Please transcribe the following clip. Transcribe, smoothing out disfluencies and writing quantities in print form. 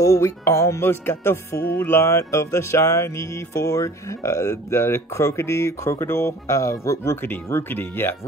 We almost got the full line of the shiny for the Rookidee, yeah,